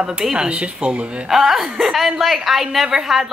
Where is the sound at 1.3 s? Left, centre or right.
Centre.